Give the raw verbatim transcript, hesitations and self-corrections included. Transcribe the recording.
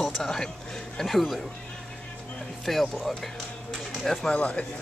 Whole time. And Hulu. And Failblog. And F My Life.